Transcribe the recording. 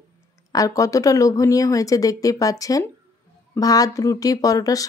আর কতটা লোভনীয় হয়েছে দেখতেই পাচ্ছেন। ভাত, রুটি, পরোটা।